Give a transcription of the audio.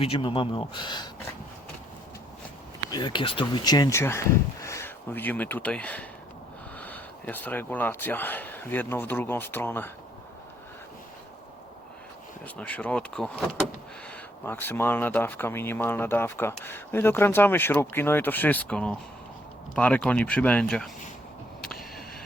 Widzimy, mamy o, jak jest to wycięcie. Widzimy, tutaj jest regulacja w jedną, w drugą stronę. Jest na środku. Maksymalna dawka, minimalna dawka. No i dokręcamy śrubki, no i to wszystko. No. Parę koni przybędzie.